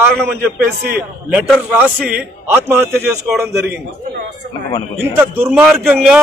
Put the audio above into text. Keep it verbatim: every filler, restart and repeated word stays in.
కారణం అని చెప్పేసి లెటర్ రాసి ఆత్మహత్య చేసుకోవడం జరిగింది. ఇంత దుర్మార్గంగా.